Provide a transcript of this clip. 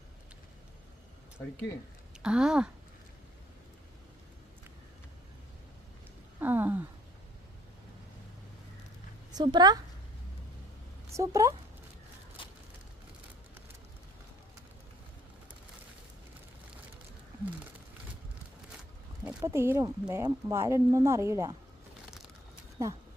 കഴിക്ക്. ആ ആ സൂപ്പറാ സൂപ്പറാ. എപ്പോൾ തീരും? വേഗം വായിലിടുന്നൊന്നും അറിയില്ല.